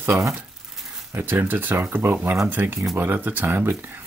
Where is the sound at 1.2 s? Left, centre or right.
Right.